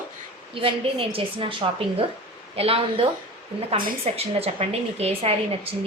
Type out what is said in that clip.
ఇవండి నేను చేసిన షాపింగ్. ఎలా ఉందో కింద కమెంట్ సెక్షన్లో చెప్పండి. మీకు ఏ శారీ నచ్చింది.